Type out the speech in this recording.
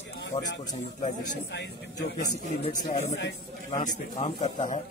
For sports and utilisation, जो basically medicine aromatic plants पे काम करता है।